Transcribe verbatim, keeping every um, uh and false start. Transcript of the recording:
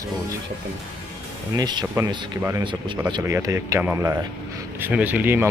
उन्नीस छप्पन में इसके बारे में सब कुछ पता चल गया था, ये क्या मामला है। इसमें बेसिकली।